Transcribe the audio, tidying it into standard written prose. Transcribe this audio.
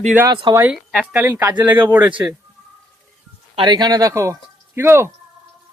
দিদা সবাই এককালীন কাজে লেগে পড়েছে। আর এখানে দেখো কি গো।